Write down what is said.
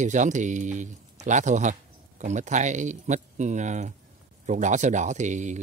Sớm thì lá thưa hơn, còn mít Thái, mít ruột đỏ sơ đỏ thì.